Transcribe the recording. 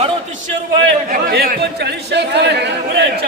3800 रुपये, 3900 रुपये, पुढे.